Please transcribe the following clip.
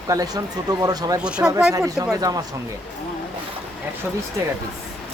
Collection, ছোট বড় সবাই পরতে পারবে, শাড়ির সঙ্গে জামার সঙ্গে। 120 টাকা পিস।